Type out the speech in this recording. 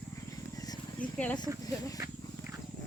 ಈ ಕೆಳಗೆ ಕೂತಿದ್ದಲ್ಲ.